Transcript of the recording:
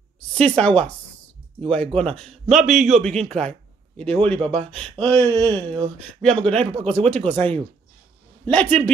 6 hours, you are a goner. Not be you begin cry. You dey hold Baba. We am going to Papa go say, wetin concern you? Let him be.